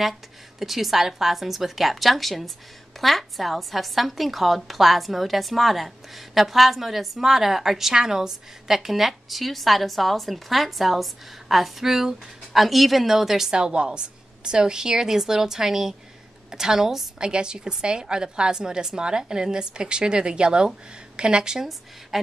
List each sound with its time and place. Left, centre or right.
0.6 s speech: centre
13.5 s a woman's voice: right
22.1 s a sound: centre